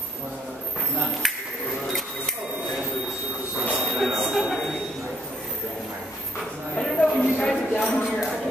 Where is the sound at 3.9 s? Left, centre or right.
Centre.